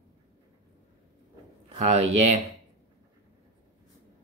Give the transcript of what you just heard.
Thời gian.